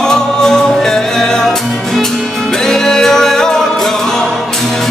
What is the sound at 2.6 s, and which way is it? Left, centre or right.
Music, centre.